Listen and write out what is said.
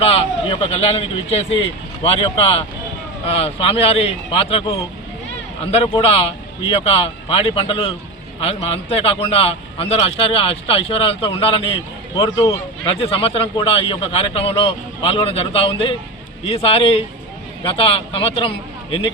ఈ యొక్క కళ్యాణానికి విచ్చేసి వారి యొక్క స్వామివారి పాత్రకు అందరూ కూడా ఈ యొక్క పాడి పంటలు అంతేకాకుండా అందరూ అష్ట ఐశ్వర్యాలతో ఉండాలని కోరుతూ ప్రతి సంవత్సరం కూడా ఈ యొక్క కార్యక్రమంలో పాల్గొనడం జరుగుతూ ఉంది. ఈసారి గత సంవత్సరం ఎన్నిక.